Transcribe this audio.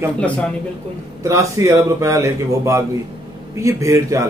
Company. लसानी, बिल्कुल। 83 अरब रुपया लेके वो भाग गई। ये भेड़ चाल।